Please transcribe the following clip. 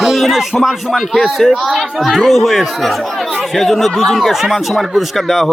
দুজনে সমান সমান খেয়েছে, ড্র হয়েছে, সেজন্য দুজনকে সমান সমান পুরস্কার দেওয়া।